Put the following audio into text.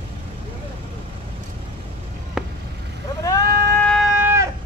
Benar.